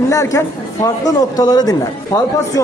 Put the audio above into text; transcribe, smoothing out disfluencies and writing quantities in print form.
Dinlerken farklı noktaları dinler. Palpasyon.